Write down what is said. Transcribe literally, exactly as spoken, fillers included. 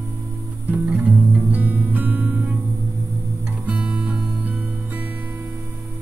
(no speech)